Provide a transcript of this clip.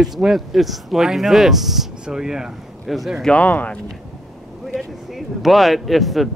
It's like this. So yeah. It's gone. We got to see them. But if the